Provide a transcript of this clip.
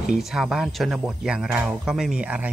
ถีชาวบ้านชนบทอย่างเราก็ไม่มีอะไร